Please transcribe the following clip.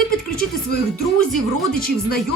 Підключити своїх друзів, родичів, знайомих.